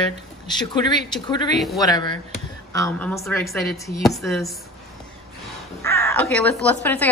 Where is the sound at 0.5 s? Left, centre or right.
Centre.